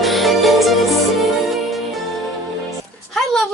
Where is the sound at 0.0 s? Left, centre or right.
Centre.